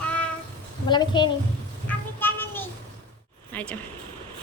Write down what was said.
বলে আমি খেয়ে নিই। আমি কেন নেই? আচ্ছা।